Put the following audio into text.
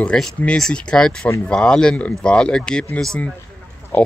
Rechtmäßigkeit von Wahlen und Wahlergebnissen. Auch.